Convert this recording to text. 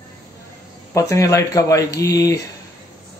पता नहीं लाइट कब आएगी।